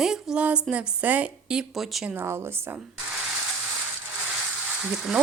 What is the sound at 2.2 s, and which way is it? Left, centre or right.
Speech, right.